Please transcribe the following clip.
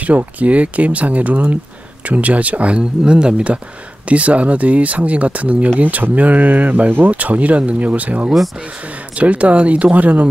필요 없기에 게임상의 룬은 존재하지 않는답니다. 디스아너드의 상징 같은 능력인 전멸 말고 전이라는 능력을 사용하고요. 자, 일단 이동하려는